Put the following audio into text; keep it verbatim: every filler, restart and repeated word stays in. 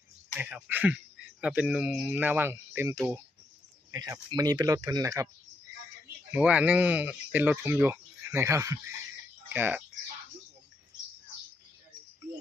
นะครับ มาเป็นหนุ่มหน้าวังเต็มตัว นะครับมื้อนี้เป็นรถเพิ่นแหละครับ เมื่อวานยังเป็นรถผมอยู่นะครับ ก็